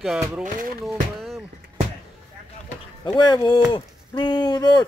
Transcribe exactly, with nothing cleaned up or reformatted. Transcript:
Cabrón, no mames. ¡A huevo! ¡Rudos!